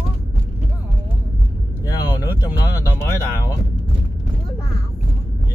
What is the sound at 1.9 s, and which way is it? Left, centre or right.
Vehicle, centre.